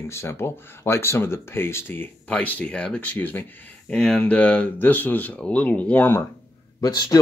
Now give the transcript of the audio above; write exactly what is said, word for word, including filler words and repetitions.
Simple, like some of the pasty, Paiste have, excuse me. And uh, this was a little warmer, but still.